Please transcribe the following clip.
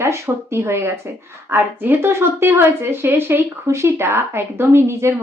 সত্যি হয়ে গেছে। আর যেহেতু সত্যি হয়েছে, সে সেই খুশিটা একদমই নিজের।